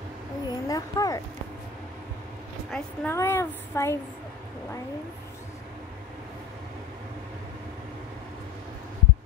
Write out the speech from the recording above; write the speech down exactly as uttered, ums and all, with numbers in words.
Okay, and a heart. Alright, now I have five lives.